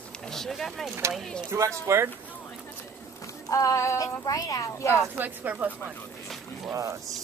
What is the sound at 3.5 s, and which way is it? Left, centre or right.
Music, left.